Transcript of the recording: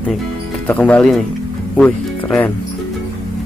Nih, kita kembali nih. Wih, keren.